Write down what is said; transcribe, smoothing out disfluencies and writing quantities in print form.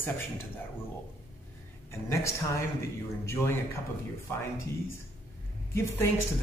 Exception to that rule. And next time that you're enjoying a cup of your fine teas, give thanks to the